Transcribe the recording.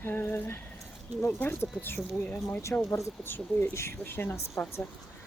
No bardzo potrzebuję, moje ciało bardzo potrzebuje iść właśnie na spacer.